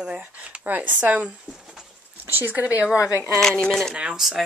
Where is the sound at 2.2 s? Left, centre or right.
Right.